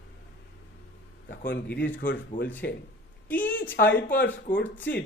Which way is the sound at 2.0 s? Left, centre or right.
Left.